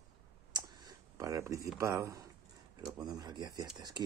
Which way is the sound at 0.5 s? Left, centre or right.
Centre.